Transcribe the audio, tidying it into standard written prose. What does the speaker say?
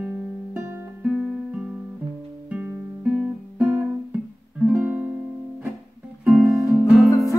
But the